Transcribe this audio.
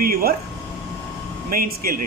Your main scale.